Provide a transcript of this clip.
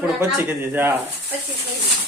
25 KG છે, હા. 25 KG.